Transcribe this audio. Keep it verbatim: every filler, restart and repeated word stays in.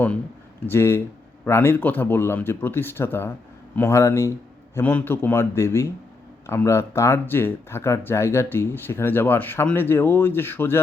যে রানীর কথা বললাম, যে প্রতিষ্ঠাতা মহারানী হেমন্ত কুমার দেবী, আমরা তার যে থাকার জায়গাটি সেখানে যাব। আর সামনে যে ওই যে সোজা।